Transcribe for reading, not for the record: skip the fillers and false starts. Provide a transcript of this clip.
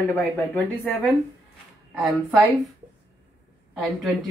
Divide by 27 and 5 and 20.